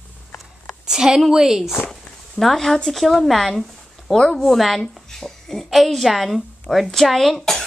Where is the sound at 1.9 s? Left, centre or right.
Centre.